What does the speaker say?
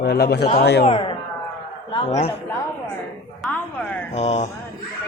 Lalabas na tayo. Diba? Flower, the flower. Flower. Oh.